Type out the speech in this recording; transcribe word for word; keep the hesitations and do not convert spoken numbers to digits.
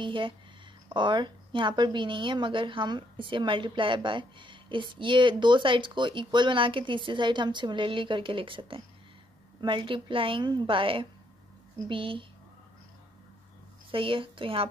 है और यहाँ पर बी नहीं है, मगर हम इसे मल्टीप्लाई बाय इस ये दो साइड्स को इक्वल बना के तीसरी साइड हम सिमिलरली करके लिख सकते हैं, multiplying by B, सही है। तो यहाँ।